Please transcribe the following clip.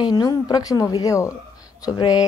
En un próximo video sobre